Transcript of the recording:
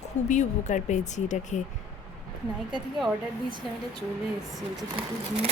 খুবই উপকার পেয়েছি এটা খেয়ে। নাইকা থেকে অর্ডার দিয়েছিলাম, এটা চলে এসেছে। এটা দুটো জিনিস।